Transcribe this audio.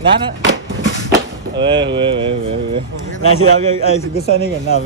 ना ना, ओए ओए ओए ओए ओए, ना आप गुस्सा नहीं करना।